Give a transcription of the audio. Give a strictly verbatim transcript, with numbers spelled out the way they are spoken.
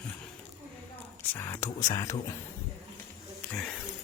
สาธุ สาธุ